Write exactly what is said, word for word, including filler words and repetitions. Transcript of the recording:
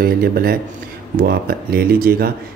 Available है, वो आप ले लीजिएगा।